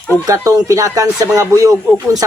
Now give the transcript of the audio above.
Ug katong pinakan sa mga buyog ug unsa.